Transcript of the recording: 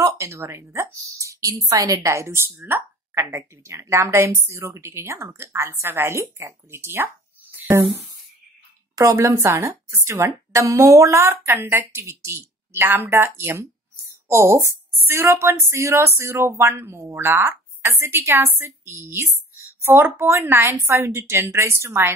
എന്ന് പറയുന്നത് infinite ഡൈലൂഷനുള്ള കണ്ടക്ടിവിറ്റിയാണ്. Lambda M zero കിട്ടിക്കഴിഞ്ഞാൽ നമുക്ക് alpha value calculate ചെയ്യാം. പ്രോബ്ലംസ് ആണ്. First one, the molar conductivity lambda m of 0.001 molar acetic acid is 4.95 into 10 raised to